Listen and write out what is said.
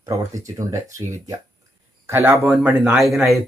പ്രവർത്തിച്ചിട്ടുണ്ട് ശ്രീവിദ്യ. കലാഭവൻ മണി നായകനായി.